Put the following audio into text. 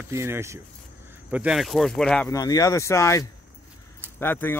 Be an issue. But then, of course, what happened on the other side, that thing